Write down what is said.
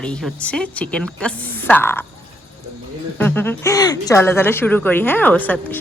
এই হচ্ছে চিকেন কষা। চলো তাহলে শুরু করি। হ্যাঁ, ওর সাথে।